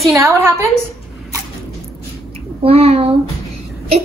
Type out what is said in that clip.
See now what happens? Wow.